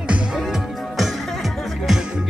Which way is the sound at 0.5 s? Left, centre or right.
Centre.